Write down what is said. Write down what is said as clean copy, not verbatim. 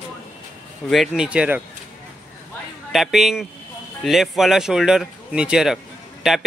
Wait नीचे रख। Tapping, left वाला शोल्डर नीचे रख। टैपिंग।